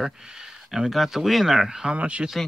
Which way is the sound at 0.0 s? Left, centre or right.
Centre.